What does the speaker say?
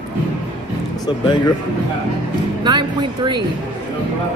It's a banger. 9.3.